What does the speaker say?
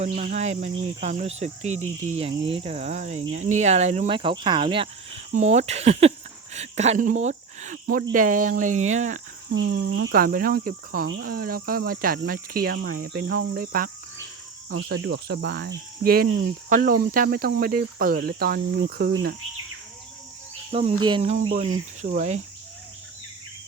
คนมาให้มันมีความรู้สึกที่ดี ๆ อย่างนี้เหรออะไรเงี้ยนี่อะไรรู้ไหมขาวๆเนี่ยมด กันมด มดแดงอะไรเงี้ยเมื่อก่อนเป็นห้องเก็บของ เออแล้วก็มาจัดมาเคลียร์ใหม่เป็นห้องได้พัก เอาสะดวกสบาย เย็นพัดลมแทบไม่ต้องไม่ได้เปิดเลยตอนกลางคืนอะ ร่มเย็นข้างบนสวย